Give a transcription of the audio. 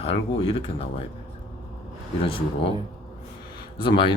달고 이렇게 나와야 돼요. 이런 식으로. 그래서.